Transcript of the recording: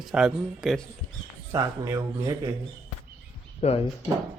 શાક મેકે છે, શાક ને એવું મેકે છે. તો.